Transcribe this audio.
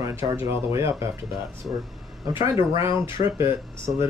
Try and charge it all the way up after that. So I'm trying to round trip it so that